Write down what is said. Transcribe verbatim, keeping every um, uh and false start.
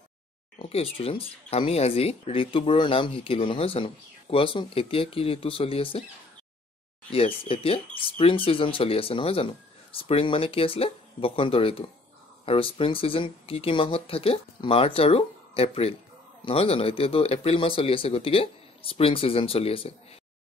Okay students, আমি আজি ঋতুবোৰৰ নাম শিকিলোঁ, নহয় জানো? কোৱাচোন, এতিয়া কি ঋতু চলি আছে? য়েছ, এতিয়া স্প্ৰিং ছিজন চলি আছে, নহয় জানো? স্প্ৰিং মানে কি আছিলে? বসন্ত ঋতু। আৰু স্প্ৰিং ছিজন কি কি মাহত থাকে? মাৰ্চ আৰু এপ্ৰিল, নহয় জানো? এতিয়াতো এপ্ৰিল মাহ চলি আছে, গতিকে স্প্ৰিং ছিজন চলি আছে।